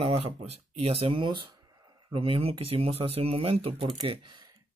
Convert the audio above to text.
Navaja, pues, y hacemos lo mismo que hicimos hace un momento, porque